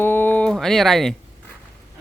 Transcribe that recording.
อันนี้อะไรนี่?